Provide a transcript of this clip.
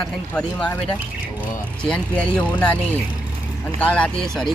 થઈને ફરી માં બેટા. ચેન પહેરી હોનાની અને કાલ રાતે સરી.